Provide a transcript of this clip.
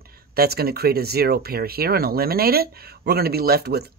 That's going to create a 0 pair here and eliminate it. We're going to be left with